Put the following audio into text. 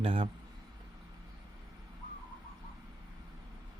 นะครับ